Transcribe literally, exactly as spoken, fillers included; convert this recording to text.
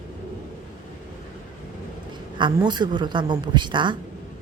앞모습으로도 한번 봅시다.